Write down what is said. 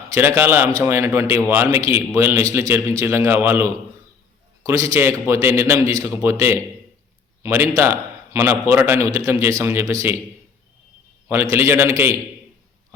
చిరకాల అంశమైనటువంటి వాల్మీకి బోయలను ఎస్టీలు చేర్పించే విధంగా వాళ్ళు కృషి చేయకపోతే, నిర్ణయం తీసుకోకపోతే మరింత మన పోరాటాన్ని ఉధృతం చేస్తామని చెప్పేసి వాళ్ళకి తెలియజేయడానికై.